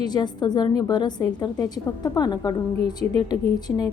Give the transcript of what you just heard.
जास्त जर निबर असेल तर त्याची फक्त पानं काढून घ्यायची, देठ घ्यायची नाही.